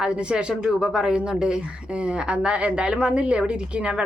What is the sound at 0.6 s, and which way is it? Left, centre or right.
Speech, centre.